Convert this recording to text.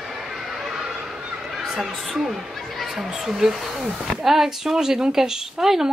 Ça me saoule. Ça me saoule de fou. À Action, j'ai donc acheté... Ah, il en